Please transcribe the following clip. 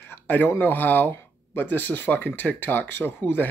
I don't know how, but this is fucking TikTok, so who the